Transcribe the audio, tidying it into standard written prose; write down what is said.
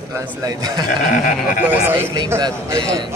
Landslide. Of course, I claim that. And